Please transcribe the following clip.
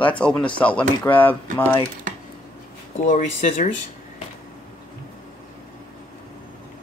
Let's open this up. Let me grab my glory scissors.